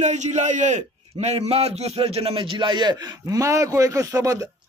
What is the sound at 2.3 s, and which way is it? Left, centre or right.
A man's voice, right.